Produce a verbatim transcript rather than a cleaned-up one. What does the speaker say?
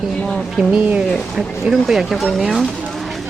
뭐 비밀 이런 거 이야기하고 있네요.